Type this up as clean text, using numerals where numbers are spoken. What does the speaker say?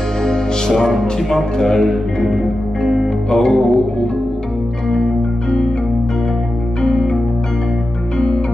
Sentimental. Oh.